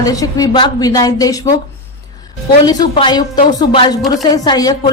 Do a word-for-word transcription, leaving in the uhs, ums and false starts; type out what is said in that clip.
प्रादेशिक विभाग विनायक देशमुख, पोलीस उपायुक्त सुभाष बुरसे, सहाय्यक.